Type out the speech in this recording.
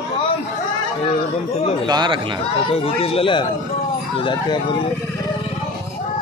कहाँ रखना है? फोटो खींच ले जाते हैं बोलिए।